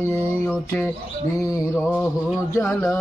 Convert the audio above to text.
ওঠে বিরহ জ্বালা।